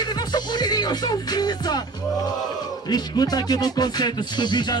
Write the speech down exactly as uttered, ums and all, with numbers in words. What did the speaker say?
Não sou Kuririn, eu sou o Freeza. Escuta aqui no conceito, se tu viu já.